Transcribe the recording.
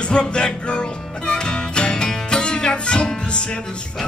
Rubbed that girl till she got so dissatisfied.